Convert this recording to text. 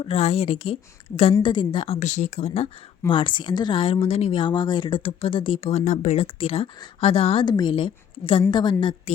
ರಾಯರಿಗೆ ಗಂಧದಿಂದ ಅಭಿಷೇಕವನ್ನು ಮಾಡಿಸಿ. ಅಂದರೆ ರಾಯರ ಮುಂದೆ ನೀವು ಯಾವಾಗ ಎರಡು ತುಪ್ಪದ ದೀಪವನ್ನು ಬೆಳಗ್ತೀರಾ, ಅದಾದ ಮೇಲೆ ಗಂಧವನ್ನು.